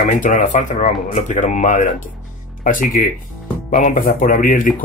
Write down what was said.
Pegamento no hará falta, pero vamos, lo explicaremos más adelante. Así que vamos a empezar por abrir el disco.